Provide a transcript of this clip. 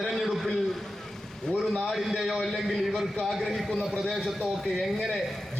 തെരഞ്ഞെടുപ്പിൽ ഒരു നാടിന്റെയോ അല്ലെങ്കിൽ ഇവർക്ക് ആഗ്രഹിക്കുന്ന പ്രദേശത്തോ ഒക്കെ എങ്ങനെ